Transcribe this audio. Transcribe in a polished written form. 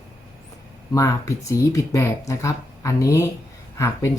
มาผิดสีผิดแบบนะครับ อันนี้หากเป็น